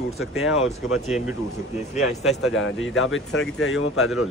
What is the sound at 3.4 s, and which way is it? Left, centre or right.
Speech, left.